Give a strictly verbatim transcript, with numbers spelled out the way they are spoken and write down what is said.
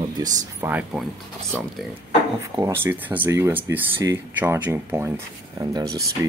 This five point something. Of course, it has a U S B C charging point and there's a switch.